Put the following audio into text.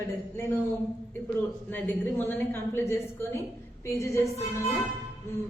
నేను ఇప్పుడు నా డిగ్రీ మొన్ననే కంప్లీట్ చేసుకొని పీజీ చేస్తున్నాను.